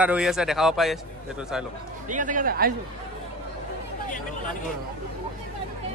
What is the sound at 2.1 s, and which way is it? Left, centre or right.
Speech, right.